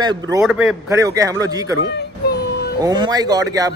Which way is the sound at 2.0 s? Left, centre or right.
Left.